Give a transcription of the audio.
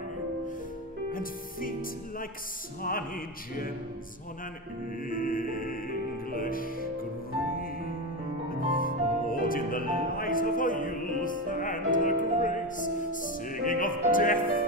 And feet like sunny gems on an English green, moored in the light of her youth and her grace, singing of death.